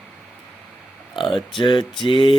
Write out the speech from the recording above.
อาจจะจริ